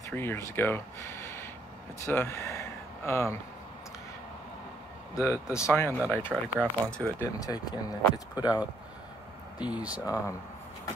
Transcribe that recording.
3 years ago. It's the scion that I tried to graft onto it didn't take, and it's put out these.